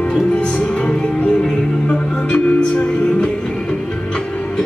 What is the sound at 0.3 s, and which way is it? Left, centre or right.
Music, left.